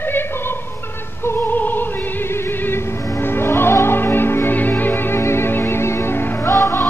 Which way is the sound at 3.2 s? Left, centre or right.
Left.